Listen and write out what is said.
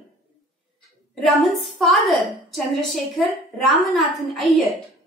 Raman's father, Chandrasekhar Ramanathan Iyer,